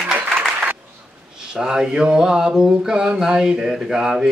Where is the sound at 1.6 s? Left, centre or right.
Centre.